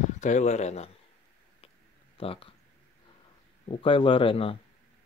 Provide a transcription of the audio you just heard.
Кайло Рена. Так. У Кайла Рена.